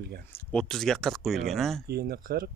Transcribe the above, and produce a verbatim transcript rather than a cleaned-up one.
O'ttizga qirq quyilgan, a? Eni qirq.